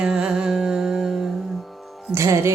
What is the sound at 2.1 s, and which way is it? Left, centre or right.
Speech, right.